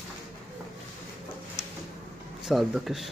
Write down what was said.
Salve.